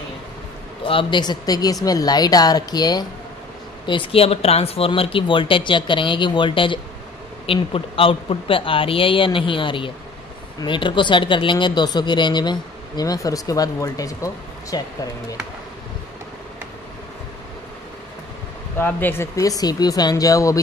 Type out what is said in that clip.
तो आप देख सकते हैं कि इसमें लाइट आ रखी है। तो इसकी अब ट्रांसफार्मर की वोल्टेज चेक करेंगे कि voltage input output पे आ रही है या नहीं आ रही है। मीटर को सेट कर लेंगे 200 की रेंज में, फिर उसके बाद वोल्टेज को चेक करेंगे। तो आप देख सकते हैं CPU fan जो है वो भी।